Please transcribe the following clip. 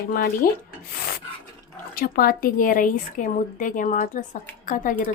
ಮಾಡಿ. ಚಪಾತಿಗೆ, ರೈಸ್ಗೆ, ಮುದ್ದೆಗೆ ಮಾತ್ರ ಸಖತ್ತಾಗಿರುತ್ತೆ.